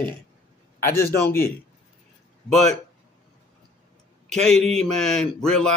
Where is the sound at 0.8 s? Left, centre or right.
Centre.